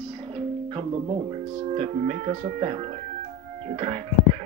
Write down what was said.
Come the moments that make us a family. You drive me crazy.